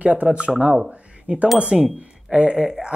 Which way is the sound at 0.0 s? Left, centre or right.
Right.